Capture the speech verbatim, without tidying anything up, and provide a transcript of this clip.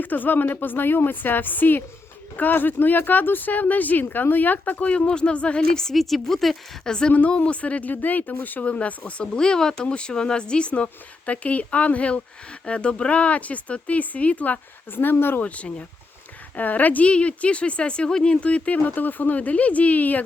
Хто з вами не познайомиться, всі кажуть: "Ну яка душевна жінка, ну як такою можна взагалі в світі бути земному серед людей, тому що ви в нас особлива, тому що ви в нас дійсно такий ангел е, добра, чистоти, світла. З днем народження". Е, Радію, тішуся. Сьогодні інтуїтивно телефоную до Лідії, як